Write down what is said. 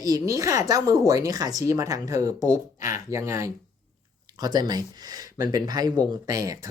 อีกนี่ค่ะ เจ้ามือหวยนี่ค่ะชี้มาทางเธอปุ๊บอ่ะยังไง เข้าใจไหม มันเป็นไพ่วงแตก